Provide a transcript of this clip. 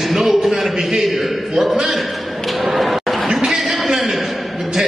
No kind of behavior for a planet. You can't have planets with tails.